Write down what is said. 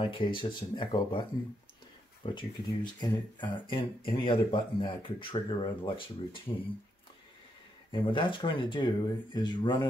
My case, it's an Echo button, but you could use any other button that could trigger an Alexa routine. And what that's going to do is run